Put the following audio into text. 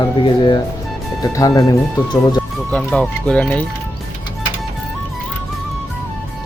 দিকে যে একটা ঠান্ডা নেব। তো চলো দোকানটা অফ করে নেই।